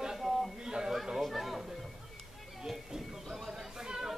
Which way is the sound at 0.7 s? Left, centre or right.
Right.